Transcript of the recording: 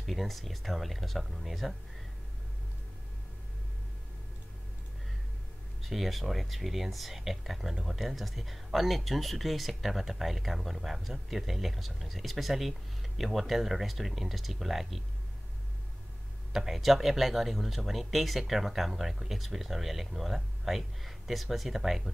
Experience yes ठाउँमा लेख्न सक्नुहुनेछ। 3 years work experience at Kathmandu Hotel। जस्तै अन्य जुनसुकै सेक्टरमा तपाईँले काम गर्नुभएको छ, त्यो चाहिँ लेख्न सक्नुहुनेछ। स्पेसली यो होटल र रेस्टुरेन्ट इन्डस्ट्रीको लागि तपाईँ जब एप्लाई गरे हुनुहुन्छ भने त्यही सेक्टरमा काम गरेको एक्सपिरियन्सहरू यहाँ लेख्नु होला है। त्यसपछि तपाईँको।